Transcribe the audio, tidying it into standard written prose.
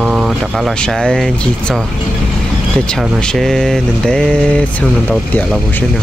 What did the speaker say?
Tất cả là sẽ chỉ cho để chờ nó sẽ nên để xong nó đầu tiên là một sẽ.